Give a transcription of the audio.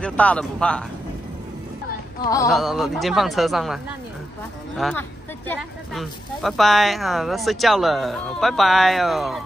就大的不怕。哦，已经放车上了。啊，再见。嗯，拜拜啊，那睡觉了，拜拜哦。